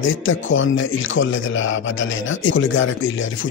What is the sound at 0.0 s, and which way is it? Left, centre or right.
A man's voice, left.